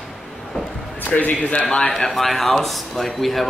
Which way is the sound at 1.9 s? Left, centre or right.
Centre.